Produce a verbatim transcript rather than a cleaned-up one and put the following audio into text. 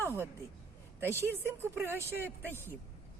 Ягоди, та ще й взимку пригощає птахів.